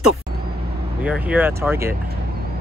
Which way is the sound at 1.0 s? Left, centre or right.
Centre.